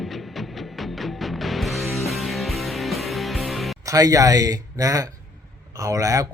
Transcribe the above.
ไทยใหญ่นะฮะ เอาแล้ว